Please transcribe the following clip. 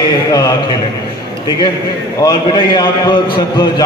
खेलें, ठीक है। और बेटा ये आप सब।